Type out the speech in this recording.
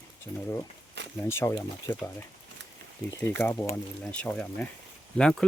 ကျွန်တော်တို့ လမ်းလျှောက်ရမှာဖြစ်ပါတယ်။ ဒီလှေကားပေါ်ကနေ လမ်းလျှောက်ရမယ်။ လမ်းခ